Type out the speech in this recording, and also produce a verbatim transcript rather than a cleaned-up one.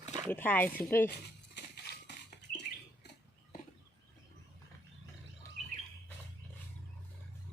ไปถ่ายสิไป